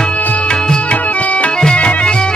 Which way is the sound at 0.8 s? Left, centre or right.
Left.